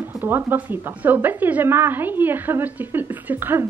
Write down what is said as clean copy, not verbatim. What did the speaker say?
خطوات بسيطة. So بس يا جماعة، هي هي خبرتي في الاستيقاظ.